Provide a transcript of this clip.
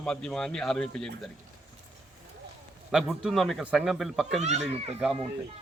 మాధ్యమాన్ని ఆరంభింపజేయడం జరిగింది. నాకు గుర్తుందా, ఇక్కడ సంగంపల్లి పక్కన విలేజ్ ఉంటుంది, గ్రామం ఉంటుంది.